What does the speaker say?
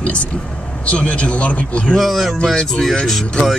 Missing. So I imagine a lot of people here. Well, that reminds me, I should probably